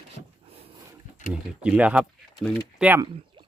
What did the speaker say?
นี่ก็กินแล้วครับหนึ่งแต้ม